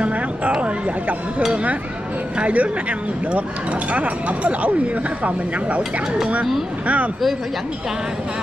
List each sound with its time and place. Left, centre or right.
0.0 s speech: right
3.9 s speech: right